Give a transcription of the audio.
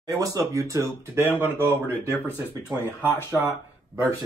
Hey, what's up, YouTube? Today I'm going to go over the differences between Hot Shot versus